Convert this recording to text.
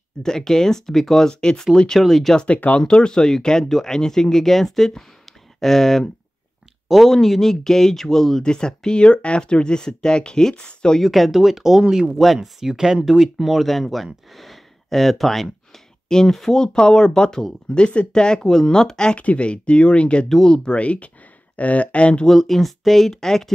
against because it's literally just a counter, so you can't do anything against it. Own unique gauge will disappear after this attack hits, so you can do it only once. You can't do it more than one time. In full power battle, this attack will not activate during a duel break and will instead activate.